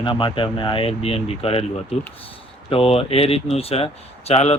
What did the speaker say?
એના માટે અમે આ એરબીએનબી કરેલું હતું. તો એ રીતનું છે. ચાલો.